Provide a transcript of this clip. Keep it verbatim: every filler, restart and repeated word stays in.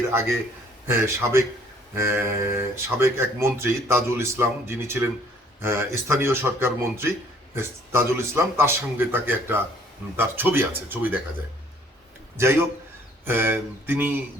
আগে সাবেক সাবেক এক মন্ত্রী তাজুল ইসলাম, যিনি ছিলেন স্থানীয় সরকার মন্ত্রী তাজুল ইসলাম, তার সঙ্গে তাকে একটা তার ছবি আছে, ছবি দেখা যায়। যাই হোক, তিনি।